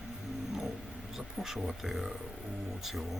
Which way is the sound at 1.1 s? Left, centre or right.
Centre.